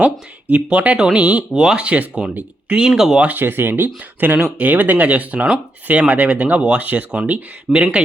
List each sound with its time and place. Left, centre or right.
0.5 s speech: centre
3.2 s speech: right